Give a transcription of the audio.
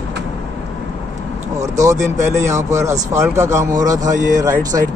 और 2 दिन पहले यहाँ पर असफाल्ट का काम हो रहा था, ये राइट साइड।